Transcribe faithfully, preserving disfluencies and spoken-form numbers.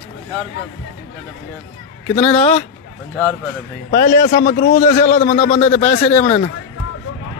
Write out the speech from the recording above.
कितने दा? पंजाह रुपए दा भाई। पहले असा मकरूज ऐसे अल्लाह बंदा बंदे ते पैसे देवने न।